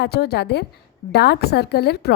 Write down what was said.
আছো যাদের ডার্ক সার্কেলের।